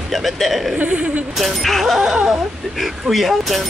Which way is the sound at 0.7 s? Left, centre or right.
Right.